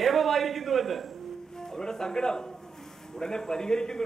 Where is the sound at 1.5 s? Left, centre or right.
Left.